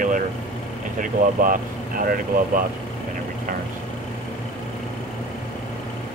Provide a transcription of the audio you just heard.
Into the glove box, out of the glove box, and it returns.